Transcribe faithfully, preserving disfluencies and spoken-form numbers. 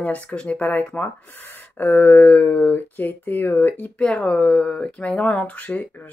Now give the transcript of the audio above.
Que je n'ai pas là avec moi, euh, qui a été euh, hyper, euh, qui m'a énormément touchée.